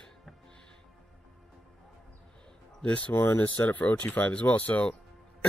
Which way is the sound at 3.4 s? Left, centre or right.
Left.